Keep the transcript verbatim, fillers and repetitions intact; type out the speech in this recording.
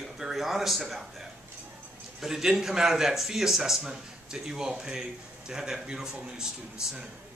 Very honest about that. But it didn't come out of that fee assessment that you all pay to have that beautiful new student center.